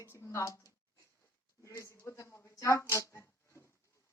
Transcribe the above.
Кімнату. Друзі, будемо витягувати.